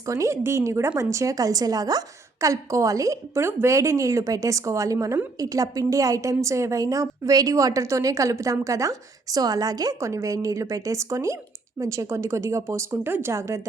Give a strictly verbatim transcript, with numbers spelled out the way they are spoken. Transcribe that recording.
కొని దీన్ని కూడా మంచిగా కలిసేలాగా కలుపుకోవాలి. ఇప్పుడు వేడి నీళ్లు పెట్టేసుకోవాలి మనం. ఇట్లా పిండి ఐటమ్స్ ఏవైనా వేడి వాటర్తోనే కలుపుతాం కదా, సో అలాగే కొన్ని వేడి నీళ్లు పెట్టేసుకొని మంచిగా కొద్ది కొద్దిగా పోసుకుంటూ జాగ్రత్త.